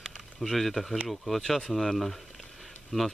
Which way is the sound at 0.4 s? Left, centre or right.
Centre.